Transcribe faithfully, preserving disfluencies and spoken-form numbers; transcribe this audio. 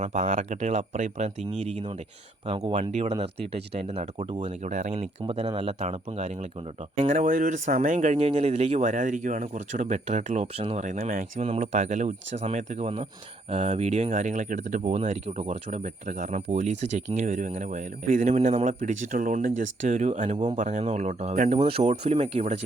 പാറക്കെട്ടുകൾ അപ്പുറം ഇപ്പുറം തിങ്ങിയിരിക്കുന്നതുകൊണ്ടേ അപ്പോൾ നമുക്ക് വണ്ടി ഇവിടെ നിർത്തിയിട്ട് വെച്ചിട്ട് അതിന്റെ നടുക്കോട്ട് പോയി നിൽക്കും. ഇവിടെ ഇറങ്ങി നിൽക്കുമ്പോൾ തന്നെ നല്ല തണുപ്പും കാര്യങ്ങളൊക്കെ ഉണ്ട് കേട്ടോ. എങ്ങനെ പോയാലും ഒരു സമയം കഴിഞ്ഞ് കഴിഞ്ഞാൽ ഇതിലേക്ക് വരാതിരിക്കുകയാണ് കുറച്ചുകൂടെ ബെറ്റർ ആയിട്ടുള്ള ഓപ്ഷൻ എന്ന് പറയുന്നത്. മാക്സിമം നമ്മൾ പകൽ ഉച്ച സമയത്തൊക്കെ വന്ന് വീഡിയോയും കാര്യങ്ങളൊക്കെ എടുത്തിട്ട് പോകുന്നതായിരിക്കും കേട്ടോ കുറച്ചുകൂടെ ബെറ്റർ. കാരണം പോലീസ് ചെക്കിങ്ങിന് വരും എങ്ങനെ പോയാലും. അപ്പോൾ ഇതിന് മുന്നേ നമ്മളെ പിടിച്ചിട്ടുള്ളതുകൊണ്ടും ജസ്റ്റ് ഒരു അനുഭവം പറഞ്ഞെന്നേ ഉള്ളൂ കേട്ടോ. രണ്ട് മൂന്ന് ഷോർട്ട് ഫിലിമൊക്കെ ഇവിടെ.